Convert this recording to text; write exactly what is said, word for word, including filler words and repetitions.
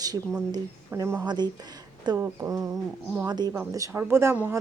শিব মন্দির মানে মহাদেব। তো মহাদেব আমাদের সর্বদা মহা।